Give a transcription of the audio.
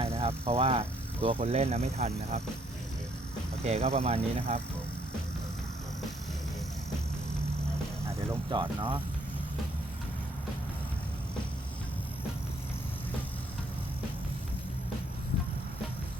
นะครับ เพราะว่าตัวคนเล่นนะไม่ทันนะครับ โอเคก็ประมาณนี้นะครับ เดี๋ยวลงจอดเนาะ